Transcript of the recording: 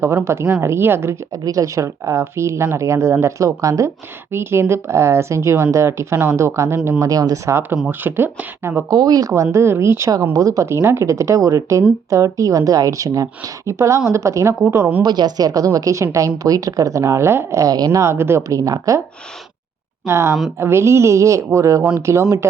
அதுக்கப்புறம் பார்த்திங்கன்னா நிறைய அக்ரிகல்ச்சர் ஃபீல்ட்லாம் நிறையா இருந்தது. அந்த இடத்துல உட்காந்து வீட்லேருந்து செஞ்சு வந்த டிஃபனை வந்து உட்காந்து நிம்மதியாக வந்து சாப்பிட்டு முடிச்சுட்டு நம்ம கோவிலுக்கு வந்து ரீச் ஆகும்போது பார்த்திங்கன்னா கிட்டத்தட்ட ஒரு 10:30 வந்து ஆயிடுச்சுங்க. இப்போல்லாம் வந்து பார்த்திங்கன்னா கூட்டம் ரொம்ப ஜாஸ்தியாக இருக்குது. அதுவும் வெக்கேஷன் டைம் போயிட்டுருக்கிறதுனால என்ன ஆகுது அப்படின்னாக்க, வெளியிலேயே ஒரு 1 கிலோமீட்டர்.